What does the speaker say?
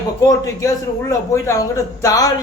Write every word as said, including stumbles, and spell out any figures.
இப்போ கோர்ட்டு கேஸுன்னு உள்ளே போயிட்டு அவங்ககிட்ட தாலி.